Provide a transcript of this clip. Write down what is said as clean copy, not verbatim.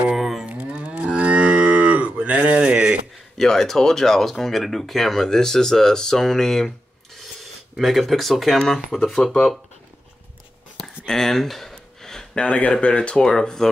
Yo, I told y'all I was gonna get a new camera. This is a Sony megapixel camera with a flip up. And now I got a better tour of the